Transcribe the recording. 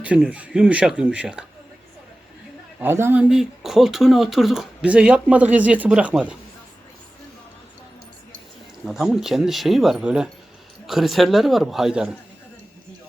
Tünür, yumuşak yumuşak. Adamın bir koltuğuna oturduk. Bize yapmadık eziyeti bırakmadı. Adamın kendi şeyi var böyle. Kriterleri var bu Haydar'ın.